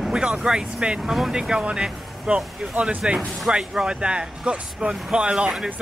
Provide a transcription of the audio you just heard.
We got a great spin. My mum didn't go on it, but honestly, it was a great ride there. Got spun quite a lot and it was